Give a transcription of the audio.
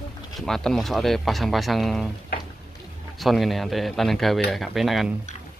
Jumatan mosok ate pasang-pasang sound ngene, ate tandang gawe ya gak penak kan.